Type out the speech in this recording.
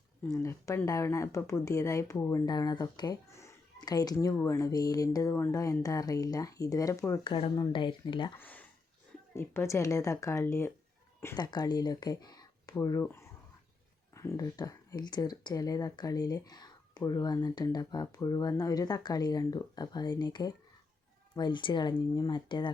ഇപ്പം ഉണ്ടാവണ, ഇപ്പം പുതിയതായി പൂവുണ്ടാവണതൊക്കെ കരിഞ്ഞു പോവാണ്. വെയിലിന്റെത് കൊണ്ടോ എന്താ അറിയില്ല. ഇതുവരെ പുഴുക്കേടൊന്നും ഉണ്ടായിരുന്നില്ല. ഇപ്പോൾ ചില തക്കാളിയിലൊക്കെ പുഴു ഉണ്ട് കേട്ടോ. അതിൽ ചില തക്കാളിയിൽ പുഴു വന്നിട്ടുണ്ട്. അപ്പോൾ ആ പുഴു വന്ന ഒരു തക്കാളി കണ്ടു. അപ്പോൾ അതിനൊക്കെ വലിച്ചു കളഞ്ഞു. മറ്റേ.